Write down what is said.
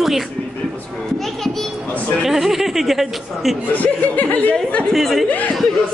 Sourire. Regarde.